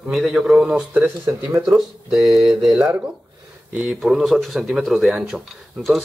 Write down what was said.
Mide yo creo unos 13 centímetros de largo y por unos 8 centímetros de ancho. Entonces